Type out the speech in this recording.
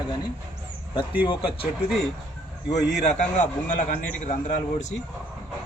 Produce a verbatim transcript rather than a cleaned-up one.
కానీ ప్రతి ఒక్క చెట్టుది ఇగో ఈ రకంగా బుంగలకు అన్నిటికీ రంధ్రాలు పొడిచి.